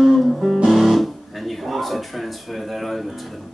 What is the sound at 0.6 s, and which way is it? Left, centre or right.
Guitar, centre.